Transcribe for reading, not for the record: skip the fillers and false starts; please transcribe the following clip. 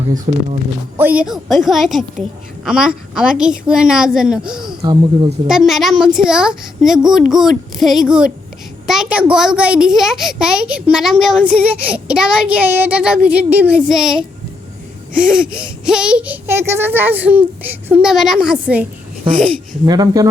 স্কুলে নেওয়ার জন্য? ওই যে ওই ঘরে থাকতে আমাকে স্কুলে নেওয়ার জন্য। আম্মু কি বলছিল? তা ম্যাডাম বলছিল যে good good, very good. তাই একটা গোল করে দিছে। তাই ম্যাডামকে বলছে যে এটা আবার কি, এটা তো ভিতর ডিম হয়েছে। এই কথাটা শুনতে ম্যাডাম হাসে। ম্যাডাম কেন?